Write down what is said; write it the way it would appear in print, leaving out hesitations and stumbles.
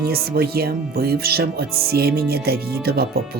своем, бывшем от семени Давидова по